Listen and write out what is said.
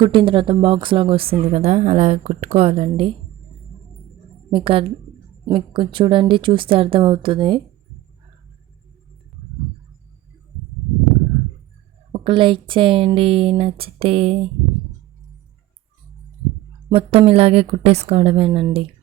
కుట్టిన తర్వాత బాక్స్ లాగా వస్తుంది కదా, అలా కుట్టుకోవాలండి. మీకు చూడండి, చూస్తే అర్థమవుతుంది. ఒక లైక్ చేయండి నచ్చితే. మొత్తం ఇలాగే కుట్టేసుకోవడమేనండి.